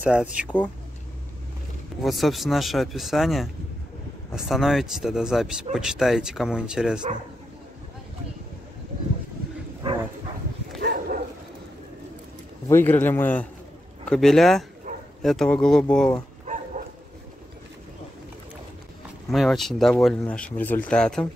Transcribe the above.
Десяточку. Вот, собственно, наше описание. Остановите тогда запись, почитайте, кому интересно. Вот. Выиграли мы кобеля этого голубого. Мы очень довольны нашим результатом.